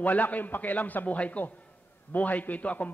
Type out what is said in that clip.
Wala kayong pakialam sa buhay ko. Buhay ko ito, akong